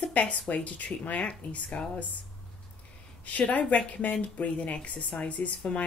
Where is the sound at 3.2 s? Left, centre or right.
Left.